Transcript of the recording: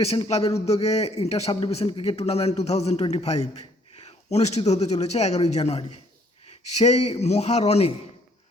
ক্লাবের উদ্যোগে Inter Sub Division Cricket Tournament 2025 অনুষ্ঠিত হতে চলেছে 11ই জানুয়ারি। সেই মহারণে।